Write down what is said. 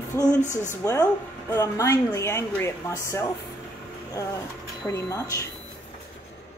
Influence as well, but I'm mainly angry at myself, pretty much.